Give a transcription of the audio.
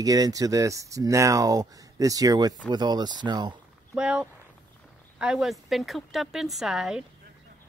Get into this now, this year with all the snow? Well, I was been cooped up inside.